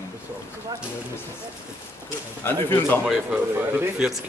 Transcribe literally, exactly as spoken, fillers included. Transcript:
Andi, vielen Dank. Mal vor, vor vierzig.